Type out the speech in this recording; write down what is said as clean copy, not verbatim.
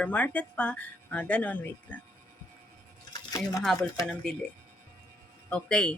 Supermarket pa, ganon, wait lang. May humahabol pa ng bili. Okay.